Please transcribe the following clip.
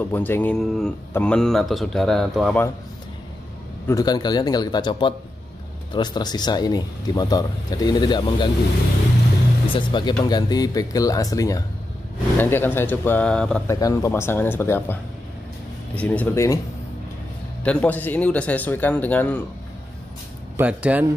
Boncengin temen atau saudara atau apa, dudukan galnya tinggal kita copot, terus tersisa ini di motor. Jadi ini tidak mengganggu, bisa sebagai pengganti begel aslinya. Nanti akan saya coba praktekkan pemasangannya seperti apa. Di sini seperti ini. Dan posisi ini udah saya sesuaikan dengan badan.